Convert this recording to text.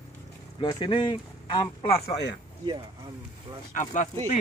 Sebelah sini amplas Pak ya? Iya, amplas. Amplas putih.